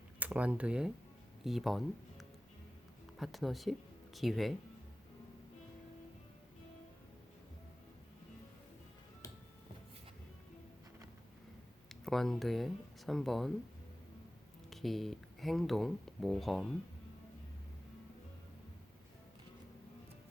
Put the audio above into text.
완드의 2번 파트너십, 기회. 완드의 3번 행동, 모험.